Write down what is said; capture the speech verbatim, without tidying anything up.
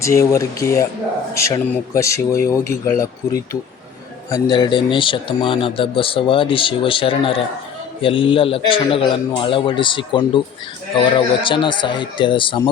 ಜೇವರ್ಗಿಯ ಷಣ್ಮುಖ ಶಿವಯೋಗಿಗಳ ಕುರಿತು ಹನ್ನೆರಡನೇ ಶತಮಾನದ ಬಸವಾದಿ ಶಿವಶರಣರ ಎಲ್ಲ ಲಕ್ಷಣಗಳನ್ನು ಅಳವಡಿಸಿಕೊಂಡು ಅವರ ವಚನ ಸಾಹಿತ್ಯದ.